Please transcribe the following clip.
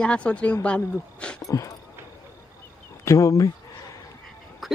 यहाँ सोच रही हूँ बांध दूँ। क्यों मम्मी?